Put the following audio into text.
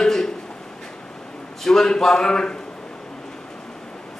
చివరి పార్లమెంట్.